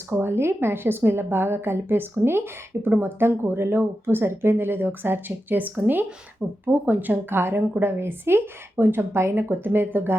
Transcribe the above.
చేసుకోవాలి. మ్యాష్ చేసుకుని ఇలా బాగా కలిపేసుకుని ఇప్పుడు మొత్తం కూరలో ఉప్పు సరిపోయిందో లేదో ఒకసారి చెక్ చేసుకుని ఉప్పు కొంచెం కారం కూడా వేసి కొంచెం పైన కొత్తిమీరతో.